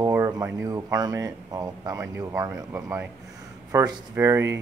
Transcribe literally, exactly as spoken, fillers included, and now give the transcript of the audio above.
Tour of my new apartment. Well, not my new apartment, but my first very